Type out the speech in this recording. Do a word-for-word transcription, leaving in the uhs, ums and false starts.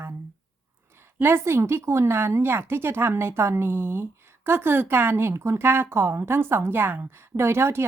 และสิ่งที่คุณนั้นอยากที่จะทำในตอนนี้ ก็คือการเห็นคุณค่าของทั้งสองอย่างโดยเท่าเทียม